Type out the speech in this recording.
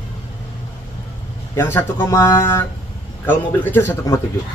Yang 1, kalau mobil kecil 1,7.